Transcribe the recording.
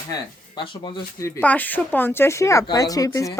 হ্যাঁ, 550 three piece. 550-এ আপনার three piece.